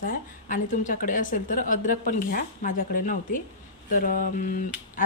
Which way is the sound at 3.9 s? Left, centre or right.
Left.